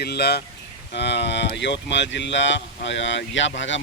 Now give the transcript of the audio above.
जिल्हा, यवतमाळ जिल्हा या भागामध्ये.